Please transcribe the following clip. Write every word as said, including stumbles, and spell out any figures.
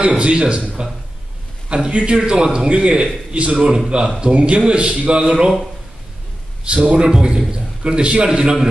없어지지 않습니까? 한 일주일 동안 동경에 있어 놓으니까 동경의 시각으로 서울을 보게 됩니다. 그런데 시간이 지나면